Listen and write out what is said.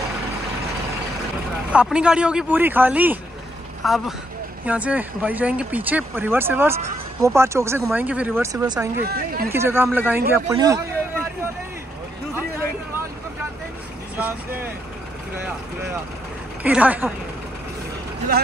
अपनी गाड़ी होगी पूरी खाली। अब यहाँ से भाई जाएंगे पीछे रिवर्स रिवर्स, वो पार चौक से घुमाएंगे, फिर रिवर्स रिवर्स आएंगे। इनकी जगह हम लगाएंगे अपनी। किराया।